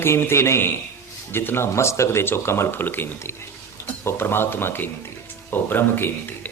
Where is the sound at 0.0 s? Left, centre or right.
Left.